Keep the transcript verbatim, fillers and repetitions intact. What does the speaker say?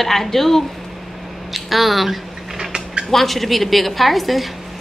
I do um, want you to be the bigger person.